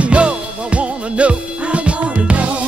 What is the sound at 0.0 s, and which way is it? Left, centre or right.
Music, right.